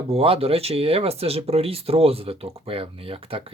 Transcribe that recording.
Була, до речі, Евас — це ж і про ріст, розвиток певний, як такий.